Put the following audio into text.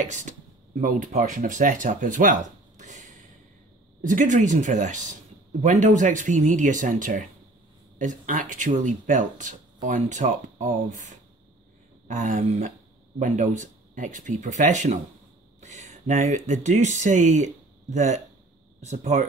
Text mode portion of setup as well. There's a good reason for this. Windows XP Media Center is actually built on top of Windows XP Professional. Now, they do say that support